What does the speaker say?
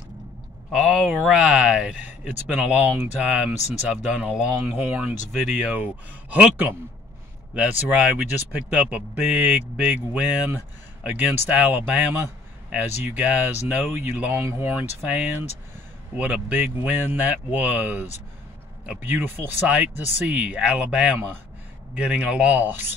All right, it's been a long time since I've done a Longhorns video. Hook 'em! That's right, we just picked up a big, big win against Alabama. As you guys know, you Longhorns fans, what a big win that was. A beautiful sight to see Alabama getting a loss.